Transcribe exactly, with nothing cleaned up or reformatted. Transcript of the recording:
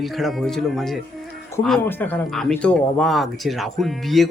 খারাপ হয়েছিল মাঝে। খুবই অবস্থা খারাপ। আমি তো অবাক যে রাহুল বিয়ে।